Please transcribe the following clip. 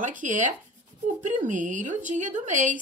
Que é o primeiro dia do mês.